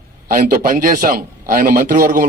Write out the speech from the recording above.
ఆయనతో పనిచేశాం. ఆయన మంత్రివర్గంలో.